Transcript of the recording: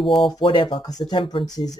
off, whatever, because the Temperance is